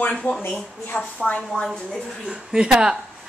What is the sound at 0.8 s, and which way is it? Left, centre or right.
Speech, left.